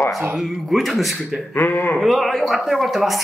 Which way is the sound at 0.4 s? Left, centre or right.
Centre.